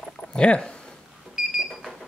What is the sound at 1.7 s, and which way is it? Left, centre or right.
Alarm, centre.